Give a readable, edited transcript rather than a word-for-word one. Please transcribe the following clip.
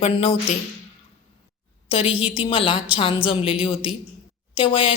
पण नव्हते, तरीही ती मला छान जमलेली होती. तेव्हा या.